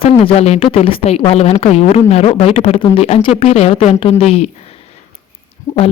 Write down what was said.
అసలు నిజాలేంటో తెలుస్తాయి, వాళ్ళ వెనక ఎవరున్నారో బయటపడుతుంది అని చెప్పి రేవతి అంటుంది. వాళ్ళు.